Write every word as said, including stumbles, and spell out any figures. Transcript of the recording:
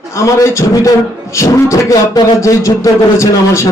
আমার এই ছবিটার শুরু থেকে আপনারা যেই যুদ্ধ করেছেন আমার সাথে।